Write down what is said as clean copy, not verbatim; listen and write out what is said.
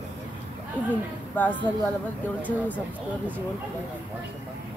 Even basali bala, but they will tell you some stories you won't believe.